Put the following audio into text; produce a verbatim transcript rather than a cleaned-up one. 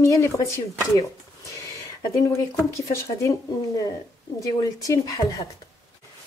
اللي بغيتيو ديروا. غادي نوريكم كيفاش غادي نديروا التين بحال هكذا.